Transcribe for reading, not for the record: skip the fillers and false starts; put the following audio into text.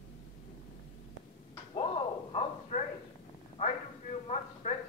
Wow, how strange. I do feel much better.